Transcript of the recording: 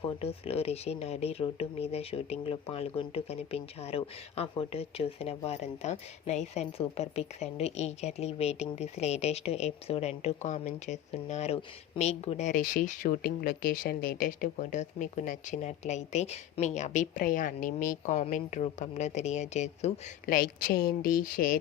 ఫొటోస్లో రిషి నడి రోడ్డు మీద షూటింగ్లో పాల్గొంటూ కనిపించారు. ఆ ఫొటోస్ చూసిన వారంతా "Nice and super pics and eagerly waiting this latest episode" అంటూ కామెంట్ చేస్తున్నారు. మీకు కూడా Rishi shooting location latest photos మీకు నచ్చినట్లయితే మీ అభిప్రాయాన్ని మీ కామెంట్ రూపంలో తెలియజేస్తూ లైక్ చేయండి, షేర్.